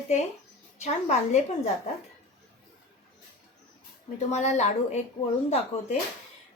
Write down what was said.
ते छान बांधले पण जातात. मी तुम्हाला लाडू एक वळून दाखवते.